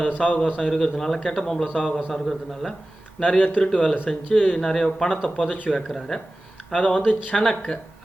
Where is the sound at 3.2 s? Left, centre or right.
Left.